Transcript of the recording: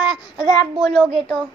अगर आप बोलोगे तो।